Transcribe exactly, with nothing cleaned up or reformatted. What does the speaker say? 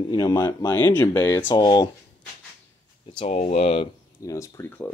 You know, my, my engine bay, it's all, it's all, uh, you know, it's pretty close.